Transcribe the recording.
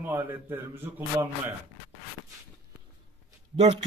Aletlerimizi kullanmaya. 4.